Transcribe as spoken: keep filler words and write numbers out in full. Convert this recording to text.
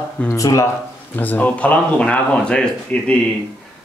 चुला। अब फलामको बनाएको हुन्छ यदि।